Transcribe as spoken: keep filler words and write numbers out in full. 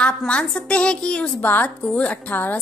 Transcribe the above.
आप मान सकते हैं कि उस बात को अठारह।